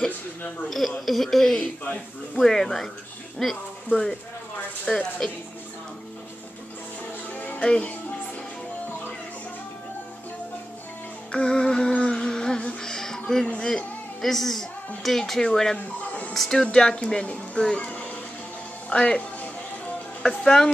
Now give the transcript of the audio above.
This is number one, Grenade by Bruno Where am I? Mars. But this is day 2 and I'm still documenting, but I found.